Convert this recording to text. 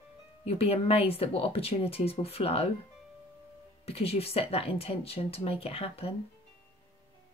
You'll be amazed at what opportunities will flow because you've set that intention to make it happen.